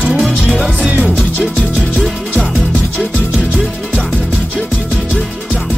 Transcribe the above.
Let me see you.